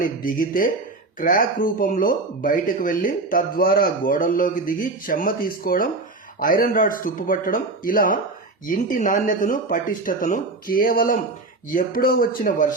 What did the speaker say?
దిగితే క్రాక్ రూపంలో బయటకు వెళ్ళి తద్వారా గోడల్లోకి దిగి చెమ్మ తీసుకోవడం, ఐరన్ రాడ్స్ తుప్పుపట్టడం, ఇలా ఇంటి నాణ్యతను పటిష్టతను కేవలం ఎప్పుడో వచ్చిన వర్ష.